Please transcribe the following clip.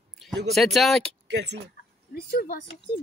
7-5. Quel sou? Mais souvent sorti.